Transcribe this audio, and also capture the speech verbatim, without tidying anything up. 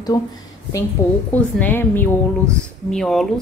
Tem poucos, né, miolos, miolos.